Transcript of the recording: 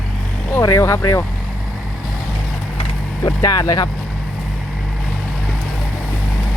โอ้เร็วครับเร็ว จดจ้าดเลยครับ